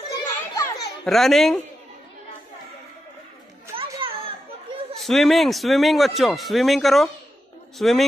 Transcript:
Running, swimming, swimming बच्चों, swimming करो, swimming.